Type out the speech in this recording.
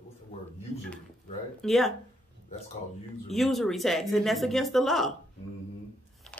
What's the word? Usury, right? Yeah. That's called usury. Usury tax, and that's against the law. Mm-hmm.